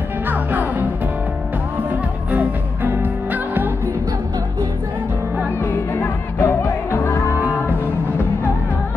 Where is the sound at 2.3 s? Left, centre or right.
Right.